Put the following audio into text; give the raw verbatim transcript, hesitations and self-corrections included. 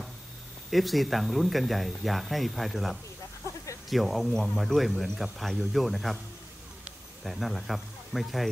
เอฟ ซี ต่างลุ้นกันใหญ่อยากให้พลายเดอะหลับ เกี่ยวเอางวงมาด้วยเหมือนกับพลายโยโย่นะครับ แต่นั่นแหละครับไม่ใช่